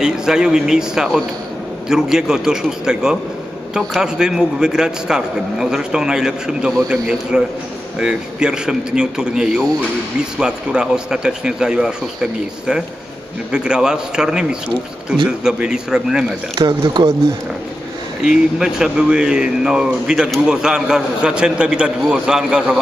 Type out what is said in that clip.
Zajęły miejsca od drugiego do szóstego, to każdy mógł wygrać z każdym. No zresztą najlepszym dowodem jest, że w pierwszym dniu turnieju Wisła, która ostatecznie zajęła szóste miejsce, wygrała z Czarnymi Słupsk, którzy zdobyli srebrny medal. Tak, dokładnie. Tak. I mecze były, no widać było zacięte, widać było zaangażowanie.